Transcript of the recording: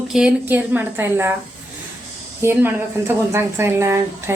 ಏನು ಕೇರ್ ಮಾಡ್ತಾ ಇಲ್ಲ, ಏನು ಮಾಡ್ಬೇಕಂತ ಗೊತ್ತಾಗ್ತಾ ಇಲ್ಲ.